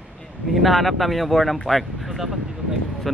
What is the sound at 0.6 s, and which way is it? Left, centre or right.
A man's voice, centre.